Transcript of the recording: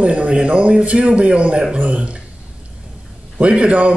Entering, only a few will be on that road. We could all